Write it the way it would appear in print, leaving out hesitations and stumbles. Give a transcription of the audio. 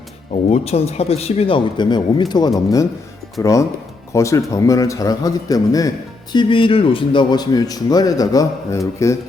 5410이 나오기 때문에 5m가 넘는 그런 거실 벽면을 자랑하기 때문에 TV를 놓으신다고 하시면 중간에다가 이렇게